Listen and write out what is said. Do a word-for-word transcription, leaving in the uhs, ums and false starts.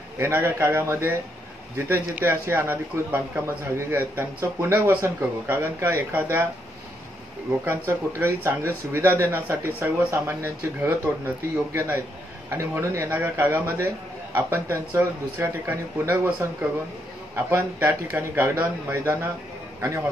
येणाऱ्या काळामध्ये जिथे जिथे अशी अनधिकृत बांधकामं झालेली आहेत त्यांचं पुनर्वसन करू, कारण का एखाद्या लोकांचं कुठल्याही चांगली सुविधा देण्यासाठी सर्वसामान्यांची घरं तोडणं ती योग्य नाही आणि म्हणून येणाऱ्या काळामध्ये आपण त्यांचं दुसऱ्या ठिकाणी पुनर्वसन करून आपण त्या ठिकाणी गार्डन, मैदानं आणि.